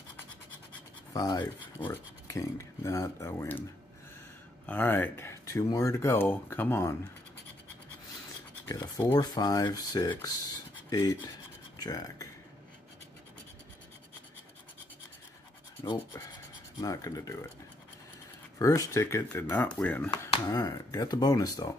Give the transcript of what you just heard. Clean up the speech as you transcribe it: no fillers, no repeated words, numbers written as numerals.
5 or king, not a win. All right, two more to go. Come on. Got a 4, 5, 6, 8, jack. Nope, not going to do it. First ticket did not win. All right, got the bonus though.